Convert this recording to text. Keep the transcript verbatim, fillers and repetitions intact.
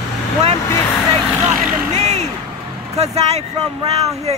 One bitch say something to me, cause I ain't from round here.